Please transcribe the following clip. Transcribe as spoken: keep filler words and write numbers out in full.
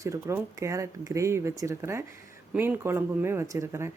வச்சுருக்கிறோம். Carrot gravy வச்சுருக்கிறேன். மீன் குழம்புமே வச்சுருக்கிறேன்.